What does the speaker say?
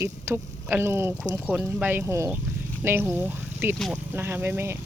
ติดทุกอนูขุมขนใบหูในหูติดหมดนะคะแม่แม่